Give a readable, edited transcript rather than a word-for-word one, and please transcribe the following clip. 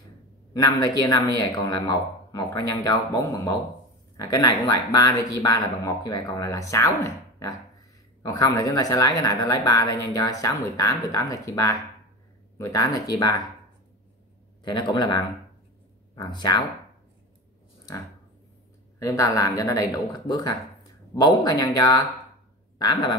5 ta chia 5 như vậy còn là 1, 1 ta nhân cho 4 bằng 4. Cái này cũng vậy, 3 ta chia 3 là bằng 1, như vậy còn lại là 6 này. Rồi. Còn không thì chúng ta sẽ lấy cái này, ta lấy 3 ta nhân cho 6 18, 18 ta chia 3, 18 ta chia 3 thì nó cũng là bằng 6. Chúng ta làm cho nó đầy đủ các bước ha. 4 ta nhân cho 8 là bằng